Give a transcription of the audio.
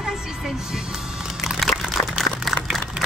選手。